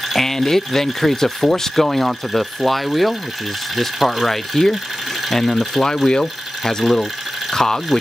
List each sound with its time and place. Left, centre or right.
0.1 s speech: centre
1.9 s speech: centre
5.9 s speech: left
6.8 s speech: centre
7.5 s speech: centre